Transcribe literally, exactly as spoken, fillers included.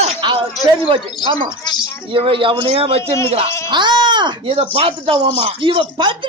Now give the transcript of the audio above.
தெரிஞ்சு போச்சு. ஆமா, இவ எவனையே வச்சிருந்துக்கிறான். இத பாத்துட்டா மாமா. இவ பார்த்து.